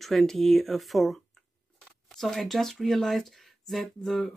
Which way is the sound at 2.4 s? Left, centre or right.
Centre.